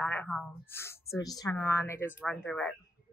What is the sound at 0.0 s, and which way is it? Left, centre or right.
A woman's voice, centre.